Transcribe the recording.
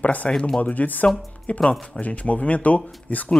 Para sair do modo de edição e pronto, a gente movimentou, excluiu.